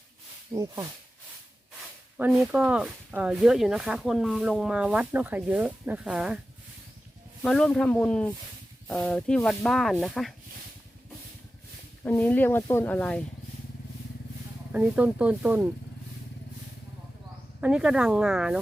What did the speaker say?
นี่ค่ะ วันนี้ก็เยอะอยู่นะคะ คนลงมาวัดเนาะค่ะเยอะนะคะ มาร่วมทำบุญ ที่วัดบ้านนะคะ อันนี้เรียกว่าต้นอะไร อันนี้ต้น อันนี้กระดังงาเนาะ